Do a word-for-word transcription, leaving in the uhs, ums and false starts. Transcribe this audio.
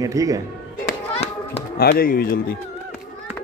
ठीक है, आ जाइए जल्दी।